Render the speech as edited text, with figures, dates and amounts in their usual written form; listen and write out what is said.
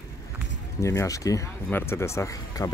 Niemiaszki w Mercedesach.